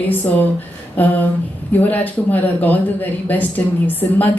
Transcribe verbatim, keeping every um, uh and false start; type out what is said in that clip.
So Yuvraj Kumar ಅವ್ರಿಗೆ all the very best. ನೀವು cinema.